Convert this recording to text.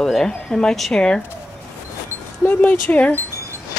Over there in my chair. Love my chair.